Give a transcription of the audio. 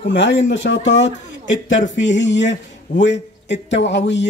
هاي النشاطات الترفيهية والتوعوية.